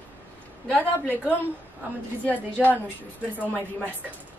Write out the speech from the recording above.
Gata, plecăm. Am întârziat deja, nu știu, sper să mă mai primească.